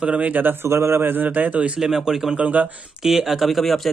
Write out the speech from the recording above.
वगैरह में ज़्यादा शुगर वगैरह प्रेजेंट रहता है, तो इसलिए मैं आपको रिकमेंड करूंगा कि कभी कभी आप।